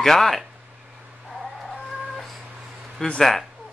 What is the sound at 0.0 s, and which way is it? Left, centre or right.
Speech, centre.